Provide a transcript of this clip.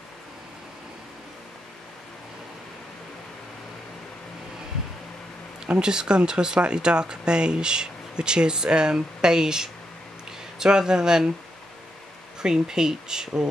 I'm just gone to a slightly darker beige, which is beige. So rather than cream peach or